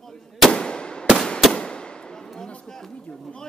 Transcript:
Ну, насколько видео.